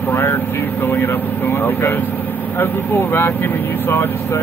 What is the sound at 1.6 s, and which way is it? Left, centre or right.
Speech, left.